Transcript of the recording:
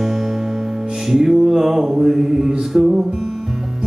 She will always go.